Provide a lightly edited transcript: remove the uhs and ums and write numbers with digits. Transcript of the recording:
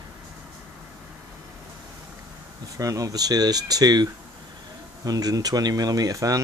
The front, obviously, there's two 120mm fans.